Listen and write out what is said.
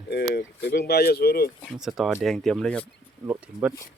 เออไปเบิ่งบ้านยโสดู สตอแดงเตรียมเลยครับโละถิ่มเบิด